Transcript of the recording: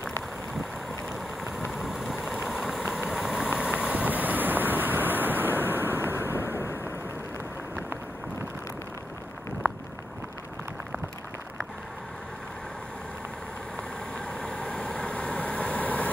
(no speech)